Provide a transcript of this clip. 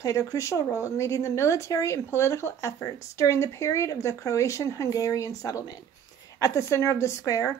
Played a crucial role in leading the military and political efforts during the period of the Croatian-Hungarian settlement. At the center of the square